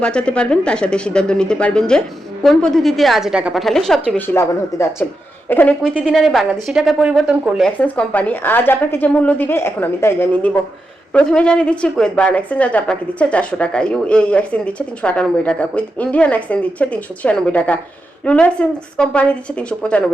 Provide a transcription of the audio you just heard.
বাঁচাতে পারবেন, তার সাথে সিদ্ধান্ত নিতে পারবেন যে কোন পদ্ধতিতে আজ টাকা পাঠালে সবচেয়ে বেশি লাভবান হতে যাচ্ছেন। এখানে কুয়েতি দিনারে বাংলাদেশি টাকা পরিবর্তন করলে এক্সচেঞ্জ কোম্পানি আজ আপনাকে যে মূল্য দিবে, এখন আমি তাই জানিয়ে দিব। প্রথমে জানিয়ে দিচ্ছি, Kuwait Bayern exchange আজ আপনাকে দিচ্ছে 400 টাকা, ইউএই এক্সচেঞ্জ দিচ্ছে 398 টাকা, Kuwait Indian exchange দিচ্ছে 396 টাকা, লুলু এক্সচেঞ্জ কোম্পানি দিচ্ছে 395।